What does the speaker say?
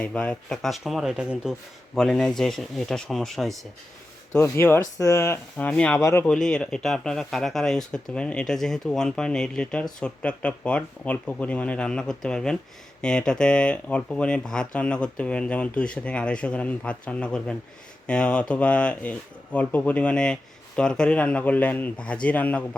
বা একটা কাস্টমার এটা কিন্তু বলে নাই যে এটা সমস্যা হয়েছে। তো ভিউয়ার্স, আমি আবারও বলি, এটা আপনারা কারা কারা ইউজ করতে পারেন। এটা যেহেতু 1.8 লিটার ছোট্ট একটা পট, অল্প পরিমাণে রান্না করতে পারবেন। এটাতে অল্প পরিমাণে ভাত রান্না করতে পারবেন, যেমন 200 থেকে 250 গ্রাম ভাত রান্না করবেন, অথবা অল্প পরিমাণে তরকারি রান্না করলেন, ভাজি রান্না।